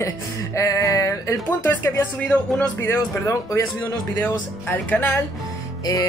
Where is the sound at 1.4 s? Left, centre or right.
Left.